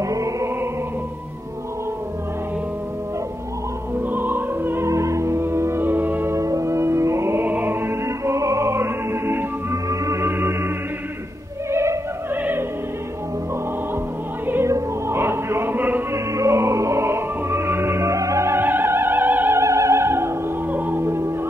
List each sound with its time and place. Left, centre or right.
0.0 s music: right
3.9 s opera: right
4.8 s music: right
6.3 s music: right
7.4 s music: right
9.8 s music: right
11.7 s opera: right
12.4 s opera: right
14.4 s opera: right
14.7 s a sound: right
16.1 s music: right
19.6 s music: right